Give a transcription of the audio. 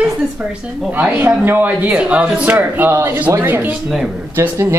Is this person? I have no idea. Sir, what Just neighbor. Just a